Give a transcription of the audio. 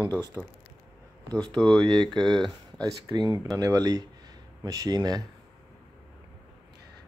दोस्तों ये एक आइसक्रीम बनाने वाली मशीन है।